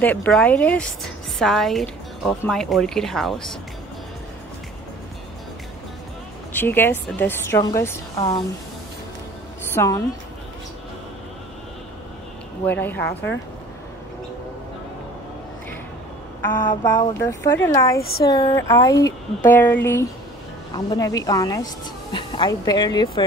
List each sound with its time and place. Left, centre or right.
0.0 s a woman's voice: centre
6.5 s speech: centre
9.8 s speech: centre
12.6 s speech: centre
16.5 s speech: centre